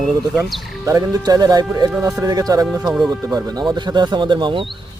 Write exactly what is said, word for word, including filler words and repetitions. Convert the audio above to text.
সংগ্রহ করতে চান, তারা কিন্তু চাইলে রায়পুর এগ্রো নার্সারি থেকে চারাগুলো সংগ্রহ করতে পারবেন। আমাদের সাথে আছে আমাদের মামু।